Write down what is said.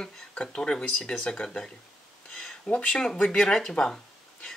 который вы себе загадали. В общем, выбирать вам.